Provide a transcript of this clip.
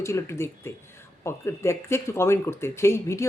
একটু দেখতে দেখতে একটু কমেন্ট করতে, সেই ভিডিও।